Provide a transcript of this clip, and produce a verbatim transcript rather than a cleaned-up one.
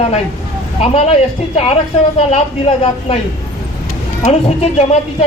नाही. आम्हाला एस टीच्या आरक्षणाचा लाभ दिला जात नाही. अनुसूचित जमातीच्या.